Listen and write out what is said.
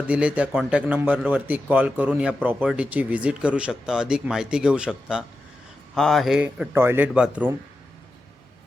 दिले त्या कॉन्टॅक्ट नंबरवरती कॉल करून या प्रॉपर्टीची व्हिजिट करू शकता, अधिक माहिती घेऊ शकता. हा आहे टॉयलेट बाथरूम.